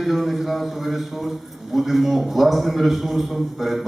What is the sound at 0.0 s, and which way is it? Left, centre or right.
A man's voice, centre.